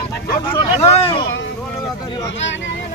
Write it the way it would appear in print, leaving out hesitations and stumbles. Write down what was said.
150 ને 150.